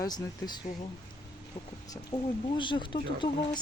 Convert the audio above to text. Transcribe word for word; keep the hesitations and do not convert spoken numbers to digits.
Знайти свого покупця. Ой, Боже, хто тут у вас?